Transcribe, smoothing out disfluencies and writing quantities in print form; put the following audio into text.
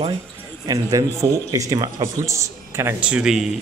And then 4 HDMI outputs connect to the